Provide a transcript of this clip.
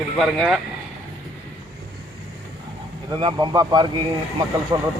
இது பாருங்க, இதுதான் பம்பா பார்க்கிங் மக்கள் சொல்கிறது.